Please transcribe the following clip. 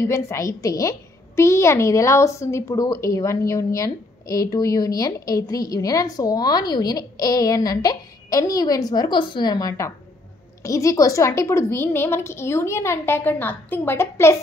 Events అయితే P అనేది ఎలా వస్తుంది ఇప్పుడు? A1 union, A2 union, A3 union and so on union AN, అంటే ఎన్ ఈవెంట్స్ వరకు వస్తుంది అనమాట. Is equals to అంటే ఇప్పుడు దీన్నే మనకి యూనియన్ అంటే అక్కడ nothing but plus.